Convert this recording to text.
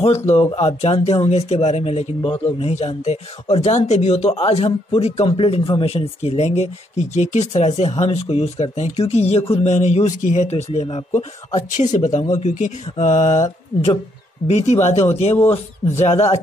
बहुत लोग आप जानते होंगे इसके बारे में, लेकिन बहुत लोग नहीं जानते, और जानते भी हो तो आज हम पूरी कंप्लीट इन्फॉर्मेशन इसकी लेंगे कि ये किस तरह से हम इसको यूज़ करते हैं, क्योंकि ये खुद मैंने यूज़ की है तो इसलिए मैं आपको अच्छे से बताऊंगा, क्योंकि जो बीती बातें होती हैं वो ज़्यादा।